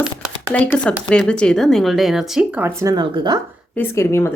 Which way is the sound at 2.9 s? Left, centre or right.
Right.